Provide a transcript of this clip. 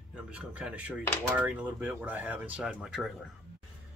And I'm just going to kind of show you the wiring a little bit, what I have inside my trailer.